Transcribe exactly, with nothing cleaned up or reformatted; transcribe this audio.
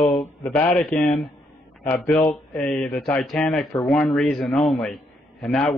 The Vatican uh, built a, the Titanic for one reason only, and that